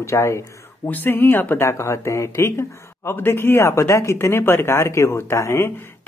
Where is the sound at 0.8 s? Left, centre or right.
Left.